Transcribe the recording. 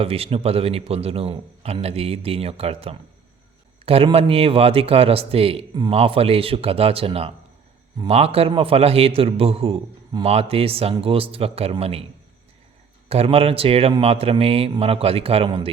విష్ణు పదవిని పొందును అన్నది దీని యొక్క అర్థం. కర్మణ్యే వాధికారస్తే మా ఫలేషు కదాచన మా కర్మ ఫలహేతుర్భు మాతే సంగోస్త్వ కర్మని. కర్మలను చేయడం మాత్రమే మనకు అధికారం ఉంది.